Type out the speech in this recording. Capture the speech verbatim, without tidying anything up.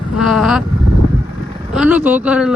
હા, અનુભવ કરેલો.